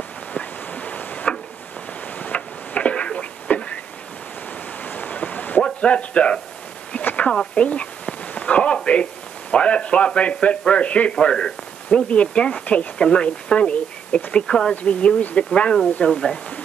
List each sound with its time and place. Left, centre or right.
0.3 s a sound: left
4.8 s waves: left
5.6 s speech: left
7.6 s a sound: left
9.5 s speech: left
16.1 s speech: centre